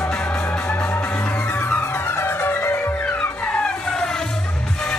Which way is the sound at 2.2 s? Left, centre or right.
Left.